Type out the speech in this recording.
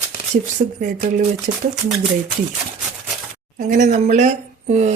Chips ഗ്രേറ്ററിൽ വെച്ചിട്ട് ഒന്ന് great ചെയ്യാം. അങ്ങനെ നമ്മൾ